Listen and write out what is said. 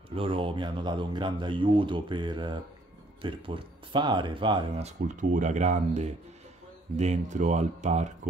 Loro mi hanno dato un grande aiuto per fare una scultura grande dentro al parco.